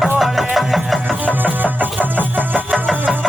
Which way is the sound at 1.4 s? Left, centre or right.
Right.